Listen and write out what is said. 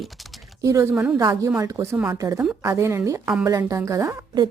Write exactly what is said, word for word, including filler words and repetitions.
ఈరోజు మనం రాగి మాల్ట్ కోసం మాట్లాడదాం. అదేనండి అంబలి అంటాం కదా. ప్రతి.